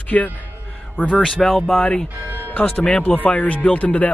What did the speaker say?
Kit, reverse valve body, custom amplifiers built into that.